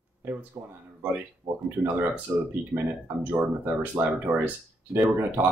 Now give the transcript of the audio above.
Hey, what's going on, everybody? Welcome to another episode of the Peak Minute. I'm Jordan with Everest Laboratories. Today we're going to talk